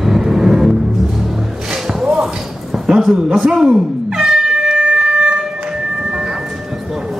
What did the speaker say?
ランツラストラウン。